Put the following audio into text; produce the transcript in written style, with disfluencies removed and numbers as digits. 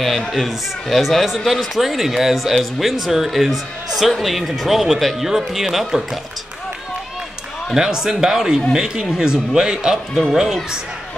And hasn't done his training, as Windsor is certainly in control with that European uppercut. And now Sinn Bowdee making his way up the ropes.